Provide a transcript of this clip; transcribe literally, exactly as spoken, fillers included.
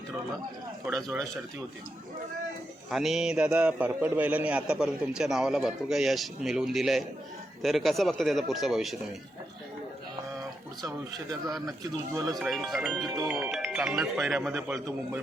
उतरवला. थोड्याच वेळात शर्ती होतील. आणि दादा, फरफट बैलांनी आतापर्यंत तुमच्या नावाला भरपूर काही यश मिळवून दिलं आहे, तर कसं बघता त्याचं पुढचं भविष्य तुम्ही? अं, पुढचा भविष्य त्याचा नक्कीच उज्ज्वलच राहील, कारण की तो चांगल्याच पायऱ्यामध्ये पळतो मुंबई.